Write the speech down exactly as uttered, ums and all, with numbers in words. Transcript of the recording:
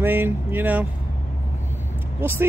I mean, you know, we'll see.